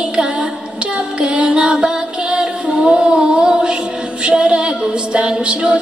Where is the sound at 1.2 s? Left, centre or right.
Right.